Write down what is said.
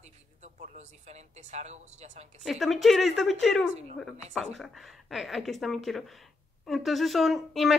Dividido por los diferentes argos, ya saben que Ahí está Michiro, ahí está Michiro. Pausa. Aquí está Michiro. Entonces son imágenes.